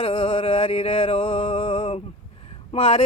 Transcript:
அரிரரோ. மாறு.